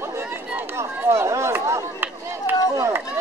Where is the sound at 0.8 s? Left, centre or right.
Right.